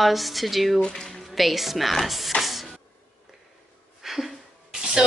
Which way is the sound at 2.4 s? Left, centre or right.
Centre.